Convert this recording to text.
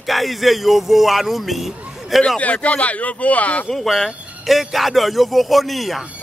Ka yi zé yovo wá nú mǐ. É ɖɔ hwi kún yovo ǎ. Kún hwɛ, é ka ɖɔ yovo xó n'i ǎ.